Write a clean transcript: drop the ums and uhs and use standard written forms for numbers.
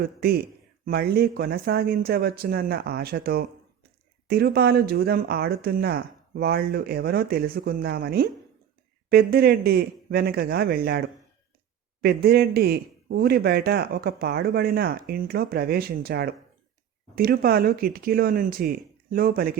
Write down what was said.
వృత్తి మళ్ళీ కొనసాగించవచ్చునన్న ఆశతో తిరుపాలు జూదం ఆడుతున్న వాళ్ళు ఎవరో తెలుసుకుందామని పెద్దిరెడ్డి వెనుకగా వెళ్ళాడు. పెద్దిరెడ్డి ఊరి బయట ఒక పాడుబడిన ఇంట్లో ప్రవేశించాడు. తిరుపాలు కిటికీలో నుంచి లోపలికి.